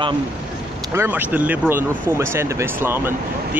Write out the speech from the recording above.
Very much the liberal and reformist end of Islam, and the